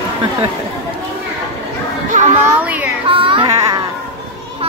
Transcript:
I'm all ears.